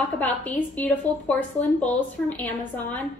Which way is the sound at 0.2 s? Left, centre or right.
Centre.